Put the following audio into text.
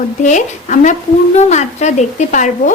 মধ্যে আমরা পূর্ণ মাত্রা দেখতে পারবো।